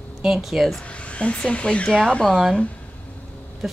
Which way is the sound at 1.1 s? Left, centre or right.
Left.